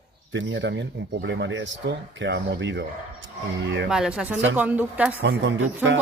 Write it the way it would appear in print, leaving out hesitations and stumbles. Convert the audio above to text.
Tenía también un problema de esto que ha mordido. Y Vale, o sea, son de conductas. Con conductas. Son.